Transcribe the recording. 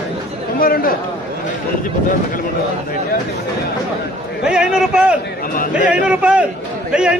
92. వెయ్యి 500 రూపాయలు, 1500 రూపాయలు, 1500.